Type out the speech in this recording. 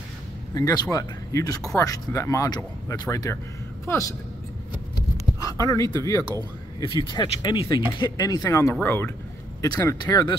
And guess what? You just crushed that module that's right there. Plus, underneath the vehicle, if you catch anything, you hit anything on the road, it's going to tear this.